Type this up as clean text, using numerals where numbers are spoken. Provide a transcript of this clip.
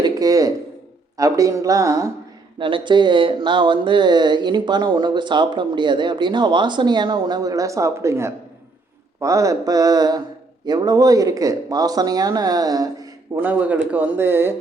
இருக்குது அப்படின்லாம் நினச்சி நான் வந்து இனிப்பான உணவு சாப்பிட முடியாது அப்படின்னா வாசனையான உணவுகளை சாப்பிடுங்க. இப்போ எவ்வளவோ இருக்குது வாசனையான உணவுகளுக்கு வந்து.